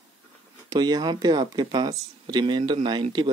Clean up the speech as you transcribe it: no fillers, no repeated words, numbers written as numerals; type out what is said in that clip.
तो यहाँ पे आपके पास रिमाइंडर 90।